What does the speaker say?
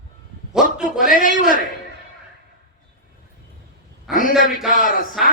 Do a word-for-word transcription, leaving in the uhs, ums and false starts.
ಹೊತ್ತು ಕೊಲೆಗೈವರೆ ಅಂಗವಿಕಾರ.